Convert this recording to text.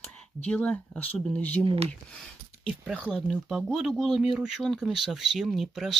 Дело, особенно зимой и в прохладную погоду голыми ручонками, совсем непростое.